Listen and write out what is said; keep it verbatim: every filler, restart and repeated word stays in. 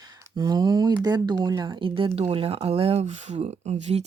Ну, йде доля, йде доля, але в.